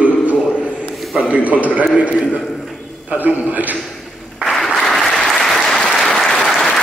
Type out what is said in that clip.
Cuore, quando incontrerai Matilda, dalle un bacio.